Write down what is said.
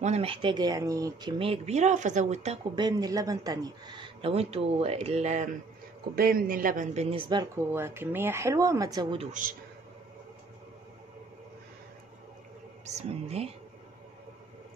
وأنا محتاجه يعني كمية كبيرة فزودتها كوباية من اللبن تانية. لو انتوا كوباية من اللبن بالنسبة لكم كمية حلوة ما تزودوش. بسم الله.